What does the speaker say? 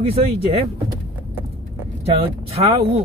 여기서 이제 자, 좌우.